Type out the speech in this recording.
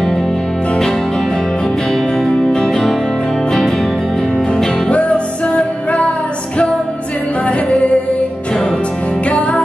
Well, sunrise comes and my headache comes. God.